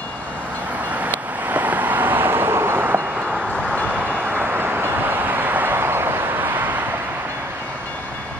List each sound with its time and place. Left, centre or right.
1.0 s vehicle: right
3.9 s vehicle: right